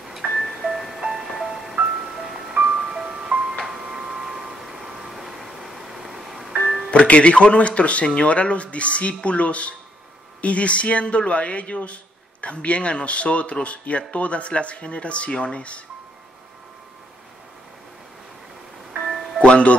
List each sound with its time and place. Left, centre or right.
0.1 s music: centre
3.6 s tick-tock: centre
4.8 s vehicle: centre
6.9 s speech: left
19.4 s speech: left